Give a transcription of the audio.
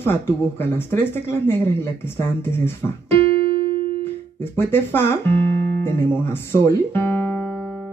Fa, tú buscas las tres teclas negras y la que está antes es Fa. Después de Fa, tenemos a Sol.